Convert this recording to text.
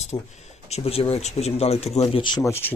Czy będziemy dalej te gołębie trzymać, czy